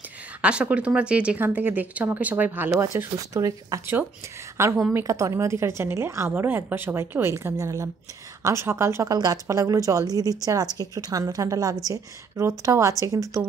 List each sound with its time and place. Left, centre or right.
0.4 s speech: centre
1.4 s speech: right
3.3 s a woman's voice: right
4.6 s speech: right
9.1 s a woman's voice: right